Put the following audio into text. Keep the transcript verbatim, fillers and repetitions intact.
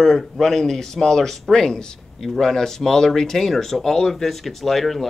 Running the smaller springs, you run a smaller retainer, so all of this gets lighter and lighter.